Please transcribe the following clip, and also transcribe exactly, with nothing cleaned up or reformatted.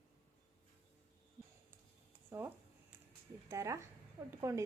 So ಈ ಥರ ಉಟ್ಕೊಂಡಿದ್ದೀನಿ.